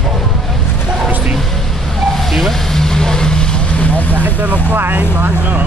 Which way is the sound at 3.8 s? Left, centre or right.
Left.